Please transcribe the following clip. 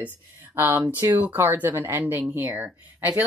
Two cards of an ending here. I feel